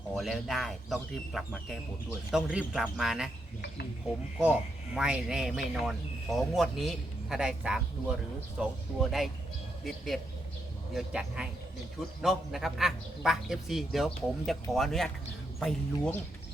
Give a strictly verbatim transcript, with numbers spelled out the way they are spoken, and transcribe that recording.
ขอแล้วได้ต้องรีบกลับมาแก้บนด้วย ต้องรีบกลับมานะ ผมก็ไม่แน่ไม่นอน ของวดนี้ถ้าได้ สาม ตัวหรือ สอง ตัวได้เด็ดเด็ดๆเดี๋ยวจัดให้หนึ่งชุดเนาะนะครับอ่ะไป FC เดี๋ยวผมจะขออนุญาตไปล้วง